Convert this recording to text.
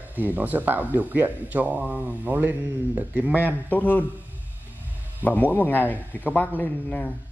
Thì nó sẽ tạo điều kiện cho nó lên được cái men tốt hơn. Và mỗi một ngày thì các bác lên.